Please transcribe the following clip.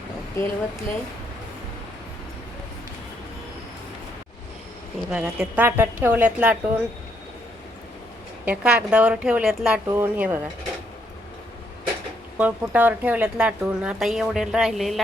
तेल वतलंय. हे बघा, ते ताटात ठेवल्यात लाटून, या कागदावर ठेवल्यात लाटून. हे बघा, पळपुटावर ठेवल्यात लाटून. आता एवढे राहिले.